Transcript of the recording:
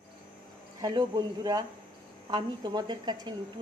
Hello বন্ধুরা, আমি তোমাদের কাছে নতুন।